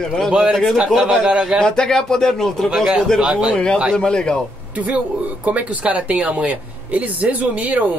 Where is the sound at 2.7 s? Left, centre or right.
Centre.